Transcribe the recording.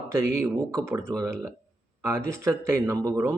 லாட்டரியை ஊக்கப்படுத்துவதல்ல. அதிர்ஷ்டத்தை நம்புகிறோம்.